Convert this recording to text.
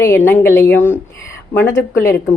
எண்ணங்களையும் மனதுக்குள் இருக்கும்.